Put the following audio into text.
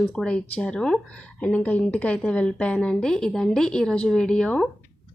కూడా ఇచ్చారు. అండ్ ఇంకా ఇంటికి అయితే వెళ్ళిపోయానండి. ఇదండి ఈరోజు వీడియో.